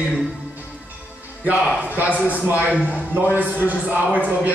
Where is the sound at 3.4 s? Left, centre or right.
Right.